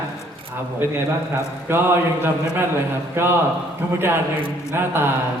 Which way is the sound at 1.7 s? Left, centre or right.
Right.